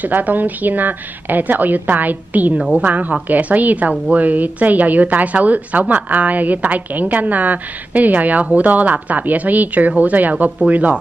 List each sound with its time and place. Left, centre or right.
0.0 s a woman's voice: right
10.3 s speech: centre